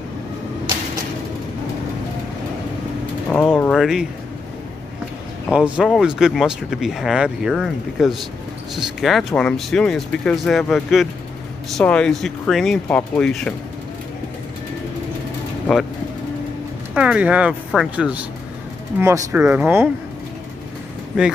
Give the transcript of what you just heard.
Alrighty. There's always good mustard to be had here, and because Saskatchewan, I'm assuming it's because they have a good sized Ukrainian population. But I already have French's mustard at home. Makes